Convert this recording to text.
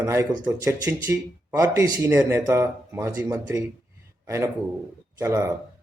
నాయకులతో చర్చించి party senior నేత, మాజీ మంత్రి, ఆయనకు చాలా